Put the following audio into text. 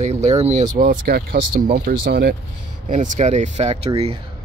Laramie as well. It's got custom bumpers on it, and it's got a factory